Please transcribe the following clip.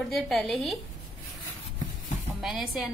थोड़ी देर पहले ही, और मैंने इसे।